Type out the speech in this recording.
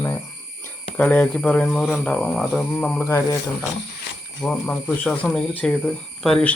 കളിയാക്കി പറയുന്നവരുണ്ടാവാം. അതൊന്നും നമ്മൾ കാര്യമാക്കണ്ട. അപ്പോൾ നമുക്ക് വിശ്വാസം ഉണ്ടെങ്കിൽ ചെയ്ത് പരീക്ഷ.